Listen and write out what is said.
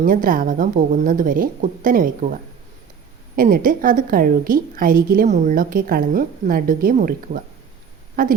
ദ്രാവകം പോകുന്നതുവരെ കുത്തനെ വയ്ക്കുക. എന്നിട്ട് അത് കഴുകി അരികിലെ മുള്ളൊക്കെ കളഞ്ഞ് നടുകെ മുറിക്കുക. അതിൽ.